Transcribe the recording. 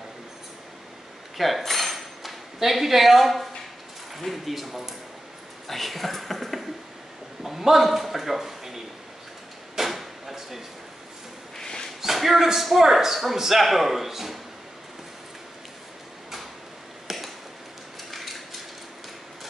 Okay. Thank you, Dale. I needed these a month ago. A month ago I needed these. That stays there. Spirit of Sports from Zappos.